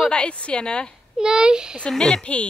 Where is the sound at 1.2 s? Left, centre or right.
Centre.